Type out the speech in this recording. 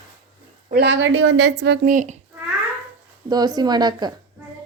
ಉಳ್ಳಾಗಡ್ಡಿ ಒಂದು ಹೆಚ್ಚಬೇಕು ನೀ ದೋಸೆ ಮಾಡಕ್ಕೆ.